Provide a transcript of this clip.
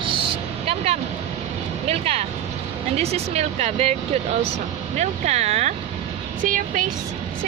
Come, come. Milka. And this is Milka. Very cute also. Milka, see your face.